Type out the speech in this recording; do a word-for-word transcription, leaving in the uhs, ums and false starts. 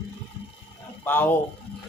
เบา